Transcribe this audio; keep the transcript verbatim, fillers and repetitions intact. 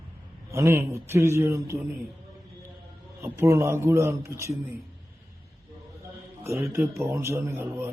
అని ఒత్తిడి చేయడంతో అప్పుడు నాకు కూడా అనిపించింది, కరెక్టే, పవన్ సార్ని కలవాలి.